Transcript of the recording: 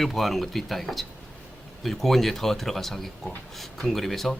보하는 것도 있다 이거죠. 그건 이제 더 들어가서 하겠고, 큰 그림에서.